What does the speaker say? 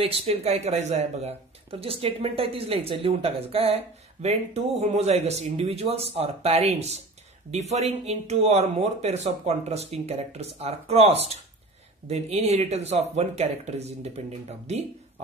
Explain काय करायचं आहे बघा, तर जे स्टेटमेंट आहे तीच लिहायचं, लिहून टाकायचं. काय आहे? When two homozygous individuals or parents differing in two or more pairs of contrasting characters are crossed, then inheritance of one character is independent of the